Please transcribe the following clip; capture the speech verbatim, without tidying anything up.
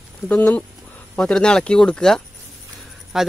എന്നിട്ടൊന്നും മൊത്തം ഇളക്കി കൊടുക്കുക. അത്.